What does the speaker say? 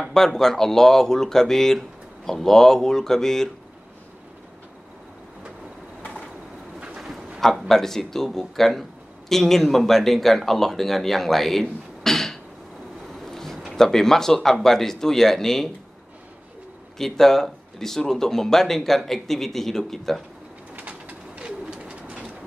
Akbar bukan Allahul Kabir, Allahul Kabir. Akbar di situ bukan ingin membandingkan Allah dengan yang lain. Tapi maksud akbar di situ yakni kita disuruh untuk membandingkan aktiviti hidup kita.